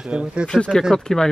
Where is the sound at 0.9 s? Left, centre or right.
Centre.